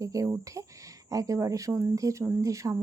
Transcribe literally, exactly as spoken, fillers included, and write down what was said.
থেকে উঠে একেবারে সন্ধে সন্ধে।